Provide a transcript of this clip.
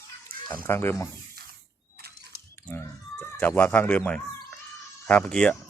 หันข้างเดิมมา จับวางข้างเดิมใหม่ ข้างเมื่อกี้อะ